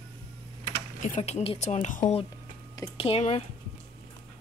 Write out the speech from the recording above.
If I can get someone to hold the camera.